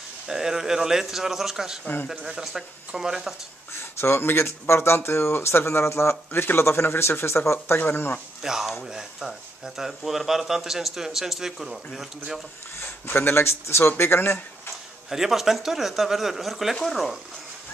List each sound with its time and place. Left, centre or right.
0.3 s speech: centre
4.0 s speech: left
8.4 s speech: centre
12.8 s speech: left
15.0 s speech: centre